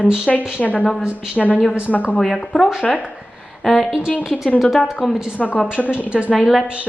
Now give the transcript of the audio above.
Ten shake śniadaniowy smakował jak proszek i dzięki tym dodatkom będzie smakował przepysznie i to jest najlepszy.